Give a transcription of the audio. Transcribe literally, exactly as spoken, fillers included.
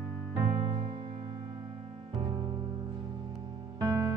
(no speech)